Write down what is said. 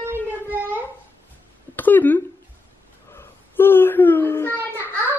Drüben.